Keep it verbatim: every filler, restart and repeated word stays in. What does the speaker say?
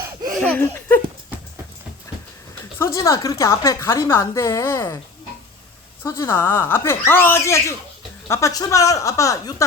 서진아, 그렇게 앞에 가리면 안 돼. 서진아, 앞에, 아, 아지, 아지. 아빠 출발, 아빠 요따.